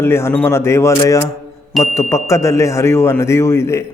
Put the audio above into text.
ಅಲ್ಲಿ ಹನುಮನ ದೇವಾಲಯ ಮತ್ತು ಪಕ್ಕದಲ್ಲೇ ಹರಿಯುವ ನದಿಯೂ ಇದೆ.